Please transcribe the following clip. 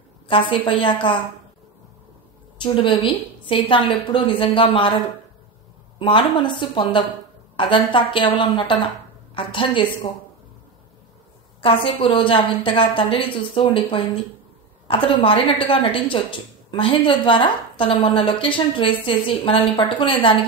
కాసేపు అయ్యాక, చూడు బేబీ, సైతాన్లు ఎప్పుడూ నిజంగా మారరు, మారు మనస్సు పొందవు. అదంతా కేవలం నటన, అర్థం చేసుకో. కాసేపు రోజా వింతగా తండ్రిని చూస్తూ ఉండిపోయింది. అతడు మారినట్టుగా నటించొచ్చు. మహేంద్ర ద్వారా తను మొన్న లొకేషన్ ట్రేస్ చేసి మనల్ని పట్టుకునేదానికి.